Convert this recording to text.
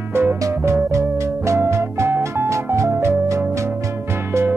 (no speech)